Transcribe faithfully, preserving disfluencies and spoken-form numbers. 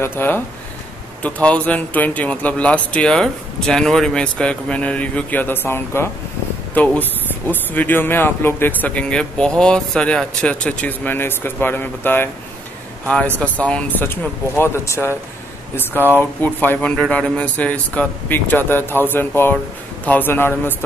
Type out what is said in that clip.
था दो हज़ार बीस, मतलब लास्ट ईयर जनवरी में इसका एक मैंने रिव्यू किया था साउंड का। तो उस उस वीडियो में आप लोग देख सकेंगे बहुत सारे अच्छे अच्छे चीज़ मैंने इसके बारे में बताए। हाँ, इसका साउंड सच में बहुत अच्छा है। इसका आउटपुट पाँच सौ R M S है, इसका पीक जाता है thousand power thousand R M S.